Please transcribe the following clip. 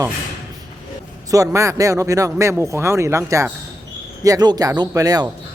ส่วนมากแล้วเนาะพี่น้องแม่หมูของเฮานี่หลังจาก แยกลูกจากนมไปแล้ว